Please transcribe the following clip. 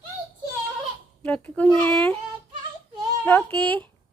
Rocky കുഞ്ഞേ, Rocky.